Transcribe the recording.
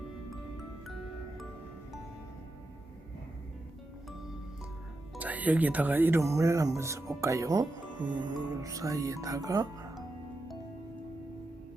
자, 여기다가 이름을 한번 써볼까요? 요 사이에다가.